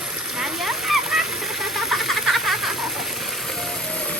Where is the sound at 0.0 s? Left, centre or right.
Centre.